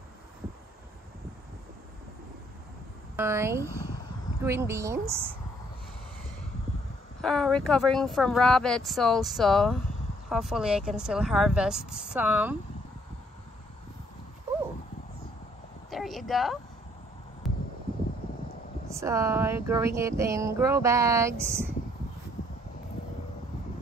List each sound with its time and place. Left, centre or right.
3.2 s speech: centre
7.2 s speech: centre
15.9 s a sound: centre
18.9 s speech: centre